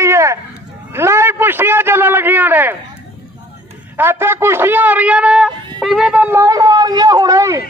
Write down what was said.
ہے۔ لائیو کشتیاں چلن لگیاں نیں۔ ایتھے کشتیاں ہو رہیاں نیں، ٹی وی تے لائیو آ رہیاں ہنے ای۔